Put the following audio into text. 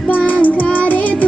Bancare.